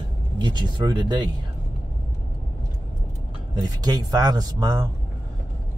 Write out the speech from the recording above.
Get you through the day. And if you can't find a smile,